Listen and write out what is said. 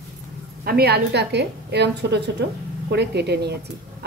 আমি আলুটাকে এরকম ছোট ছোট করে কেটে নিয়েছি।